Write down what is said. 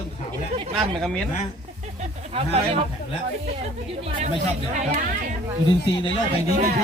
มขาวแล้ว น้ำมันก็เหม็น นะ แข็งแล้ว ไม่ชอบแดดครับ จุลินทรีย์ในโลกใบนี้ไม่ชอบ